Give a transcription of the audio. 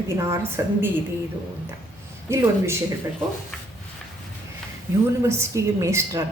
16 ಸಂಧಿ ಇದೆ ಇದು ಅಂತ. ಇಲ್ಲೊಂದು ವಿಷಯ ಹೇಳಬೇಕು. ಯೂನಿವರ್ಸಿಟಿಗೆ ಮೇಷ್ಟ್ರಾಗಿ.